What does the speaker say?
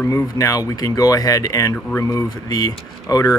Removed now, we can go ahead and remove the outer